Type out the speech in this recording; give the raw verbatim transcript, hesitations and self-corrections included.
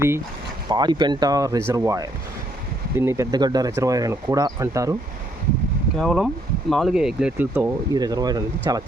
ఇది పాచిపెంట రిజర్వాయర్. దీన్ని పెద్దగడ్డ రిజర్వాయర్ అని కూడా అంటారు. కేవలం నాలుగే గేట్లతో ఈ రిజర్వాయర్ అనేది చాలా.